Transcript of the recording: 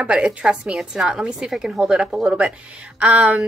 But trust me, it's not. Let me see if I can hold it up a little bit.